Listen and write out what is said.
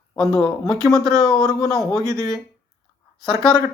ಒಂದು ಮುಖ್ಯಮಂತ್ರಿವರೆಗೂ ನಾವು ಹೋಗಿದ್ದೀವಿ. ಸರ್ಕಾರಕ್ಕೆ.